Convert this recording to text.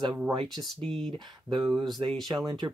Of righteous deed, those they shall enter.